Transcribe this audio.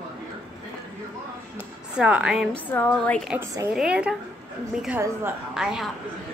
So I am so like excited because I have.